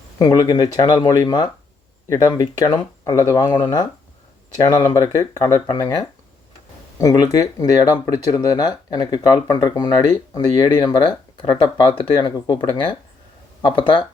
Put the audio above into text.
உங்களுக்கு இந்த சேனல் மூலிமா இடம் விற்கணும் அல்லது வாங்கணுன்னா சேனல் நம்பருக்கு கான்டாக்ட் பண்ணுங்கள். உங்களுக்கு இந்த இடம் பிடிச்சிருந்ததுன்னா எனக்கு கால் பண்ணுறதுக்கு முன்னாடி அந்த ஏடி நம்பரை கரெக்டாக பார்த்துட்டு எனக்கு கூப்பிடுங்க. அப்போ தான்.